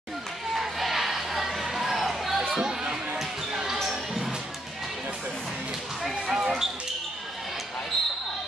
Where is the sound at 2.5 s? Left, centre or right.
Centre.